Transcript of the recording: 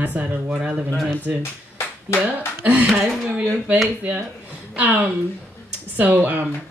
Side of the water. I live in Hampton. Yeah, I remember your face. Yeah. So.